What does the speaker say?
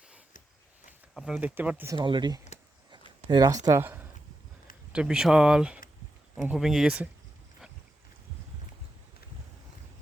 আপনারা দেখতে পারতেছেন অলরেডি এই রাস্তাটা বিশাল অংশ ভেঙে গেছে।